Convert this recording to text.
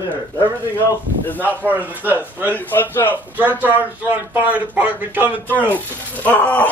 There. Everything else is not part of the test. Ready? Watch out. Stretch Armstrong Fire Department coming through. Oh!